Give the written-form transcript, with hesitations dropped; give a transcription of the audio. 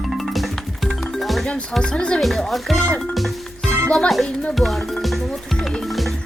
Ya hocam salsanıza beni arkadaşlar. Zıplama eğilme bu arada. Zıplama tuşu, eğilme.